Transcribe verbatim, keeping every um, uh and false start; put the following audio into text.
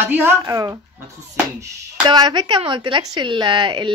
بعديها آه ما تخصنيش. طب على فكرة ما قلتلكش ال-.